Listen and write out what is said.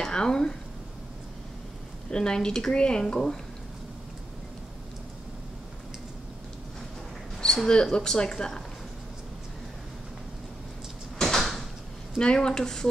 Down at a 90-degree angle so that it looks like that. Now you want to